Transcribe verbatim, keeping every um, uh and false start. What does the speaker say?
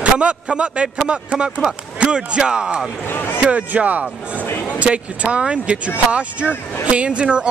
Come up, come up, babe, come up, come up, come up. Good job. Good job. Take your time, get your posture, hands in her